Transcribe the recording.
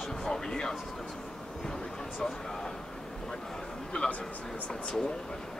VW, also das ganze VW-Konzern. Ich meine, die Niederlassungen sind jetzt nicht so.